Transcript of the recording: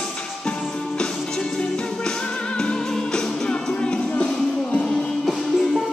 Chipping around, my brains round the floor.